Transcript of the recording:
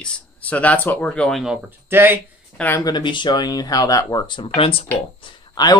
So that's what we're going over today, and I'm going to be showing you how that works in principle. I